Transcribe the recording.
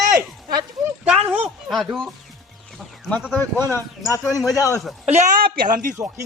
તાન હું? સાધુ, મને તો તમે કહો ને, નાચવાની મજા આવે છે. અલ્યા, પહેલાથી શોખીન.